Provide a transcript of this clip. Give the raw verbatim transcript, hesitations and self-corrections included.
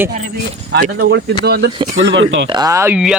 ಆನಂದಗಳು ತಿಂದು ಅಂದ್ರೆ ಫುಲ್ ಬರ್ತಾವ. ಆ.